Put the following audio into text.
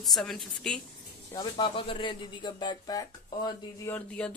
7:50। यहाँ पे पापा कर रहे हैं दीदी का बैग पैक और दीदी और दिया।